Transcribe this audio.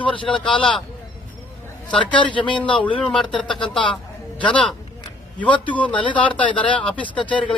ವರ್ಷಗಳ ಕಾಲ ಸರ್ಕಾರಿ ಜಮೀನನ್ನ ಉಳುಮೆ ಮಾಡ್ತಿರ್ತಕ್ಕಂಥ ಜನ ಇವತ್ತಿಗೂ ನಲಿದಾಡ್ತಾ ಇದ್ದಾರೆ. ಆಫೀಸ್ ಕಚೇರಿಗಳಿಗೆ.